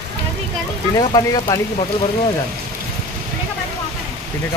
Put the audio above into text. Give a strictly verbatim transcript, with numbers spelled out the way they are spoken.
पीने का पानी का पानी की बोतल भर दो ना जान। पीने का।